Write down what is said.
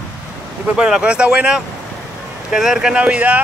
Y pues bueno, la cosa está buena. Ya se acerca Navidad.